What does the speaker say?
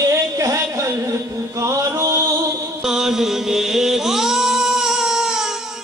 कह कर पुकारो जान मेरी।